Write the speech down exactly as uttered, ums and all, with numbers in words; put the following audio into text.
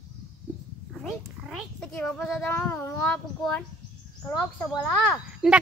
Aray, aray. Sige, baba sa tama mo, mga pagkuhan. Kalau aku sebelah. Ndak.